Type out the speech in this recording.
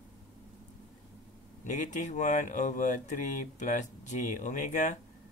Negative 1 over 3 plus j omega.